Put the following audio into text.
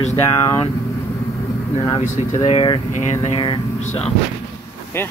Down, and then obviously to there and there. So yeah.